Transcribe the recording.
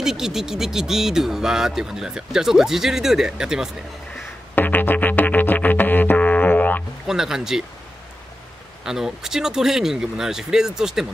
ディキディキディキディドゥワーっていう感じなんですよ。じゃあちょっとディジュリドゥでやってみますね。こんな感じ。口のトレーニングもなるし、フレーズとしても。